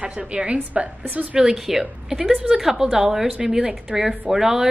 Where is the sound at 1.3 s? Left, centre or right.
Centre.